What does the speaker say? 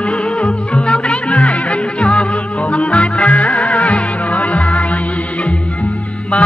សូមប្តីស្នេហ៍ដិនជាប់កុំឲ្យប្រែក្រឡៃ។